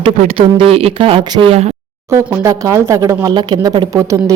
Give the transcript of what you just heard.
పెడుతుంది. ఇక అక్షయ అనుకోకుండా కాలు తగ్గడం వల్ల కింద పడిపోతుంది.